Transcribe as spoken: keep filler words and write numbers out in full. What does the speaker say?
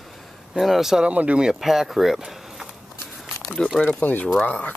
And I decided I'm gonna do me a pack rip. I'll do it right up on these rocks.